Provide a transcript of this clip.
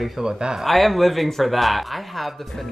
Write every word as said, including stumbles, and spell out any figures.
Do you feel about that? I am living for that. I have the